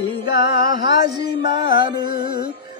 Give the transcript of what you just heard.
が始まる。